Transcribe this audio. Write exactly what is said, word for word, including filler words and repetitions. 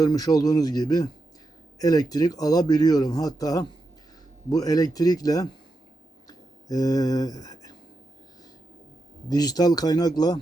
Görmüş olduğunuz gibi elektrik alabiliyorum. Hatta bu elektrikle e, dijital kaynakla.